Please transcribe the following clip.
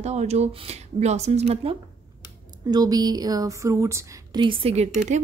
था और जो ब्लॉसम्स मतलब जो भी फ्रूट्स ट्रीज से गिरते थे।